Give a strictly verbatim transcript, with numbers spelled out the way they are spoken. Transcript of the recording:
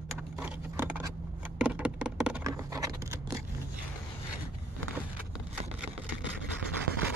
(no speech)